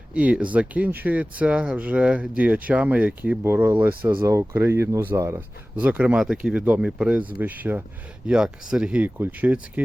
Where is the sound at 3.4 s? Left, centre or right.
Right.